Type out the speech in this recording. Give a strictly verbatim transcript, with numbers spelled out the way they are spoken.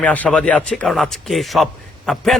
আশাবাদী আছি, কারণ আজকে সব ফ্যান।